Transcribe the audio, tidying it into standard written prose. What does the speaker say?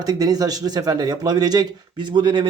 Artık deniz aşırı seferler yapılabilecek. Biz bu dönemi